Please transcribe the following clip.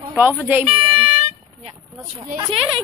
Behalve Damien. Ja, dat is wel. Tering!